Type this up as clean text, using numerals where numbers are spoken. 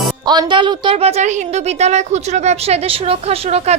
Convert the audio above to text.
অন্ডাল উত্তর বাজার হিন্দু বিদ্যালয় খুচরো ব্যবসায়ীদের সুরক্ষা।